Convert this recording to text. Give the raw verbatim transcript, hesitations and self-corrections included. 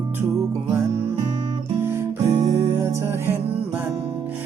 ทุกๆวัน เพื่อเธอเห็นมัน